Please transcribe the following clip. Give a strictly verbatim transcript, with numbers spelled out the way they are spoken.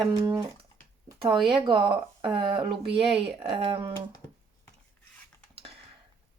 To jego e, lub jej.